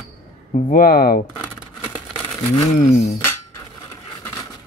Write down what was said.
Wow.